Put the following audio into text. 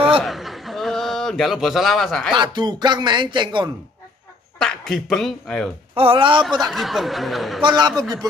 Oh, njaluk basa lawas ah. Ayo. Tak dugang menceng kon. Tak gibeng, ayo. Oh, lha apa tak gibeng? Kon lha apa gibeng?